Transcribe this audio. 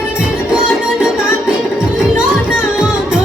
করুণ বাকি হইল না।